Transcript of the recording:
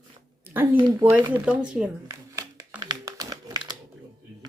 อันนี้บ๊วยคือต้องชิม